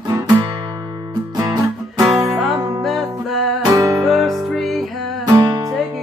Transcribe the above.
I'm a meth lab, first rehab, taking.